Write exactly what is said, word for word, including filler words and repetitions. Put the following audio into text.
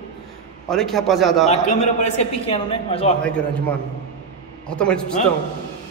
Olha aqui, rapaziada. Na câmera parece que é pequeno, né? Mas ó. É grande, mano. Olha o tamanho desse pistão. Hã?